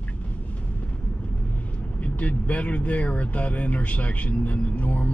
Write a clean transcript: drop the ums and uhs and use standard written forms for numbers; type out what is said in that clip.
It did better there at that intersection than it normally.